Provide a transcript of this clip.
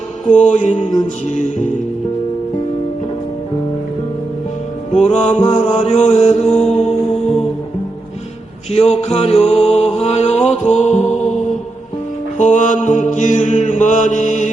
찾고 있는지 뭐라 말하려 해도 기억하려 하여도 허한 눈길만이.